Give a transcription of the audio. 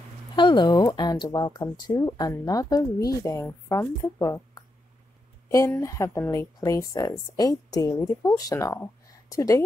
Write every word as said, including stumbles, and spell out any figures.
Hello and welcome to another reading from the book In Heavenly Places, a daily devotional. Today